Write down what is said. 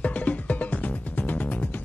(no speech)